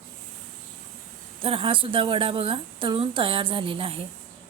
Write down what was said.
तर हा सुद्धा वडा बघा तळून तयार झालेला आहे.